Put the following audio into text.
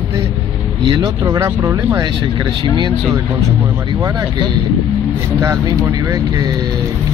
Y el otro gran problema es el crecimiento del consumo de marihuana, que está al mismo nivel que